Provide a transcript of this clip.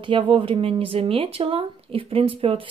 Я вовремя не заметила, и в принципе вот.